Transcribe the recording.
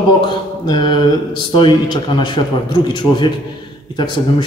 Obok stoi i czeka na światłach drugi człowiek i tak sobie myślę,